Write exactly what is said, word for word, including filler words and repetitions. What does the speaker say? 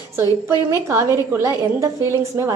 So இப்போயுமே காவேரிக்குள்ள எந்த ஃபீலிங்ஸுமே.